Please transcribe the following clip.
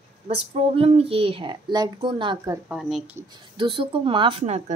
बस प्रॉब्लम ये है let go ना कर पाने की, दूसरों को माफ़ ना कर।